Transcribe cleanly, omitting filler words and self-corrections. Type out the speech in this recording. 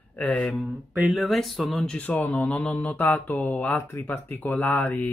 Per il resto non ci sono, non ho notato altri particolari.